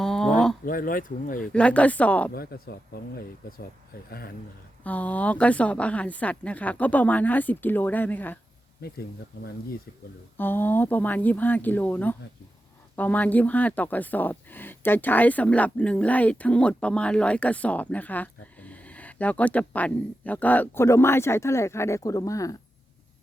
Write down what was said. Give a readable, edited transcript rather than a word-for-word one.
100ถุงไอ้ 100กระสอบ 100กระสอบของไอ้กระสอบไอ้อาหารนะครับ อ๋อกระสอบอาหารสัตว์นะคะ ก็ประมาณ50กิโลได้ไหมคะ ไม่ถึงครับประมาณ20กว่าโล อ๋อประมาณ25กิโลเนาะ 25กิโล ประมาณ25ต่อกระสอบ จะใช้สำหรับ1ไร่ทั้งหมดประมาณ100กระสอบนะคะ ครับประมาณ แล้วก็จะปั่น แล้วก็โคโดมาใช้เท่าไหร่คะไดโคโดมา